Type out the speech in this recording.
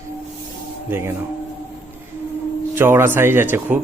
দেখে নাও, চওড়া সাইজ আছে খুব।